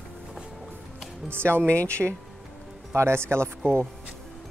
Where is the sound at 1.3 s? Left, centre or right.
Right.